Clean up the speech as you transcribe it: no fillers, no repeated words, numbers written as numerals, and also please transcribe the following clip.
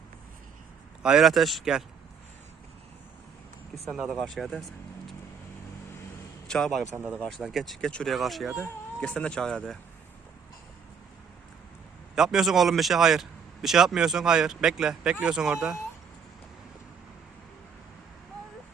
Hayır Ateş gel. Git sen de hadi karşıya da. Çağır bakayım sen de hadi karşıdan. Geç, geç şuraya karşıya da. Geç sen de çağır hadi. Yapmıyorsun oğlum bir şey, hayır. Bir şey yapmıyorsun, hayır. Bekle. Bekliyorsun orada.